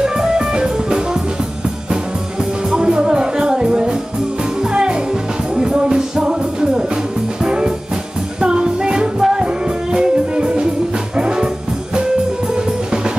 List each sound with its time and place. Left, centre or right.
0.0 s music: centre
2.7 s music: centre